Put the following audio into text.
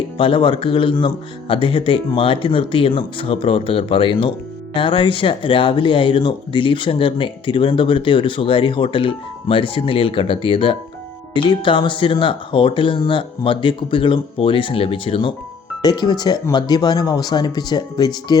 പല വർക്കുകളിൽ നിന്നും അദ്ദേഹത്തെ മാറ്റി നിർത്തിയെന്നും സഹപ്രവർത്തകർ പറയുന്നു. ഞായറാഴ്ച രാവിലെയായിരുന്നു ദിലീപ് ശങ്കറിനെ തിരുവനന്തപുരത്തെ ഒരു സ്വകാര്യ ഹോട്ടലിൽ മരിച്ച നിലയിൽ കണ്ടെത്തിയത്. ദിലീപ് താമസിച്ചിരുന്ന ഹോട്ടലിൽ നിന്ന് മദ്യക്കുപ്പികളും പോലീസിന് ലഭിച്ചിരുന്നു. ഇടയ്ക്ക് വെച്ച് മദ്യപാനം അവസാനിപ്പിച്ച് വെജിറ്റേറിയൻ.